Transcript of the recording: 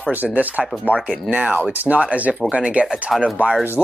Offers in this type of market now. It's not as if we're going to get a ton of buyers.